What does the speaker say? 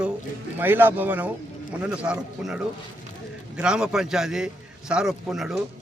మహిళా భవనం మొన్న సార్ ఒప్పుకున్నాడు, గ్రామ పంచాయతీ సార్ ఒప్పుకున్నాడు.